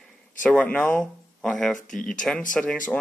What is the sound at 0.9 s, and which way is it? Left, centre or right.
Speech, centre.